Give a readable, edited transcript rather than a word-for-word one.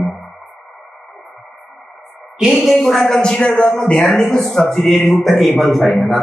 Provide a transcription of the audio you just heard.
केही केही कुरा कन्सिडर गर्नु, ध्यान दिनु। सब्सिडियरी बुक त केही पनि छैन।